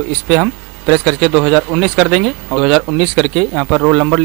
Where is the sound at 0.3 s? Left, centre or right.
Centre.